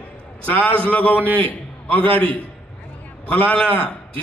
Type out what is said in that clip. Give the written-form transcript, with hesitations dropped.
Charge लगाउने अगाडि फलाना।